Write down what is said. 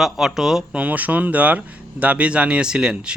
Auto promotion দেওয়ার দাবি জানিয়েছিলেন।